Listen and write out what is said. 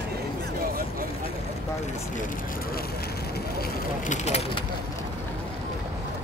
Paris.